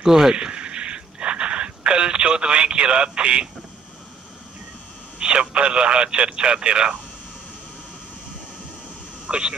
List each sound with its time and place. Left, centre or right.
0.0 s a sound: centre
5.2 s speech: right
9.3 s speech: right